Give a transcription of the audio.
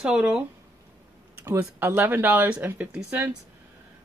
Total was $11.50.